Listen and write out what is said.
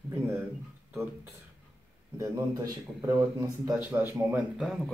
Bine, tot de nuntă și cu preot nu sunt același moment. Da, nu.